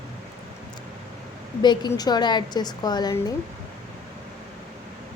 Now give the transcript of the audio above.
Baking soda add చేసుకోవాలండి.